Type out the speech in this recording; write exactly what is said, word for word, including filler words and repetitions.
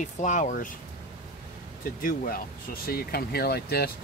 Flowers to do well. So see, you come here like this.